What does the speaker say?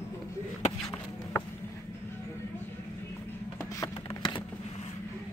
(no speech)